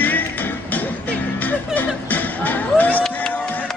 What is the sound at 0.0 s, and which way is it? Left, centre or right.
Music, left.